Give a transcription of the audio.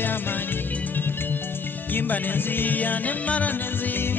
Y'amaanyi nyimba nenziya nemmala nenzimba.